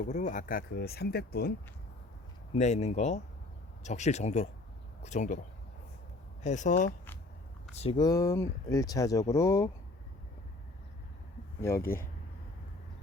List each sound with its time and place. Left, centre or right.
0.0 s speech: left
2.6 s speech: left
6.4 s speech: left
7.8 s speech: left
11.6 s speech: centre